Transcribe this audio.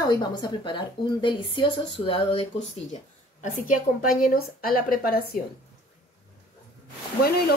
Hoy vamos a preparar un delicioso sudado de costilla, así que acompáñenos a la preparación. Bueno, y lo